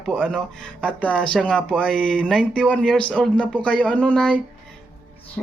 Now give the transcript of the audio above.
Po ano, at siya nga po ay 91 years old na po kayo, ano, Nay?